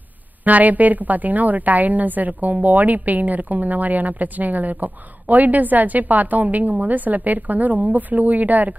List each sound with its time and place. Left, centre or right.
0.4 s a woman's voice: right